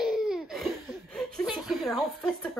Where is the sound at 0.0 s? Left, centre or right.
Centre.